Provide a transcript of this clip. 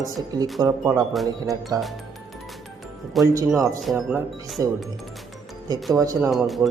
Click করার পর আপনার এখানে একটা গোল চিহ্ন অপশান আপনার ভেসে উঠবে। দেখতে পাচ্ছেন আমার গোল।